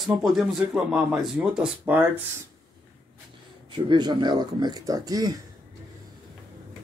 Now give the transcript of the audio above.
Não podemos reclamar, mas em outras partes. Deixa eu ver a janela como é que tá aqui.